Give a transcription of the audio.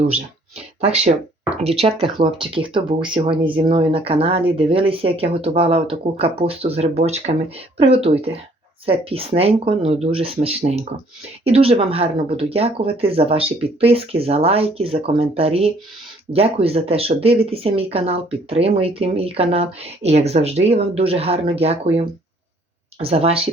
Дуже. Так що, дівчатка, хлопчики, хто був сьогодні зі мною на каналі, дивилися, як я готувала отаку капусту з грибочками, приготуйте. Це пісненько, але дуже смачненько. І дуже вам гарно буду дякувати за ваші підписки, за лайки, за коментарі. Дякую за те, що дивитеся мій канал, підтримуєте мій канал. І, як завжди, я вам дуже гарно дякую за ваші